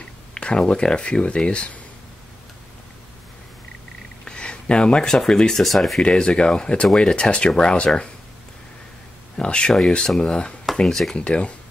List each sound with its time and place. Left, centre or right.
0.3 s speech: left
4.2 s speech: centre
6.0 s speech: centre
9.4 s speech: centre
10.9 s speech: centre
11.1 s speech: left